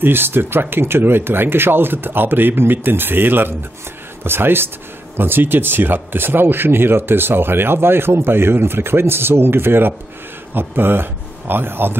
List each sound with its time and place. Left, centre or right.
0.0 s speech: right